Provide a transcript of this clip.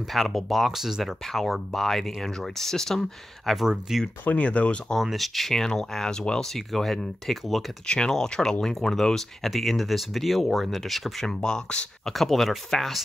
Compatible boxes that are powered by the Android system. I've reviewed plenty of those on this channel as well, so you can go ahead and take a look at the channel. I'll try to link one of those at the end of this video or in the description box. A couple that are fast.